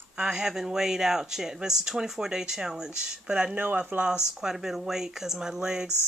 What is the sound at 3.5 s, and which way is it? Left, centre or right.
Speech, right.